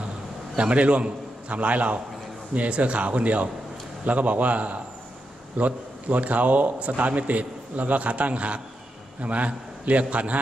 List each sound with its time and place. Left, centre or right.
0.6 s a man's voice: right